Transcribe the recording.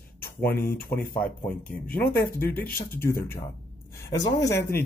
20, 25-point games. You know what they have to do? They just have to do their job. As long as Anthony